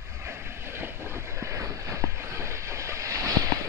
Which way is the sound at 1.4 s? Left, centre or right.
Right.